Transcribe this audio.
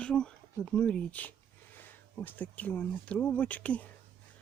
Одну річ. Ось такі вони трубочки.